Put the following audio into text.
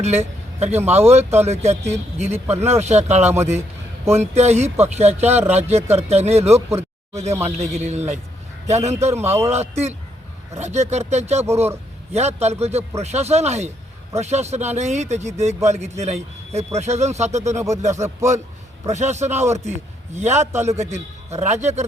पडले, कारण की मावळ तालुक्यातील गेली 50 वर्षा काळामध्ये कोणत्याही पक्षाच्या राज्यकर्त्याने लोकप्रतिनिधी मांडले गेलेले नाहीत. त्यानंतर मावळातील राज्यकर्त्यांच्या बरोबर या तालुक्याचे प्रशासन आहे, प्रशासनानेही त्याची देखभाल घेतली नाही. हे प्रशासन सातत्यानं बदलं असं, पण प्रशासनावरती या तालुक्यातील राज्यकर्ते.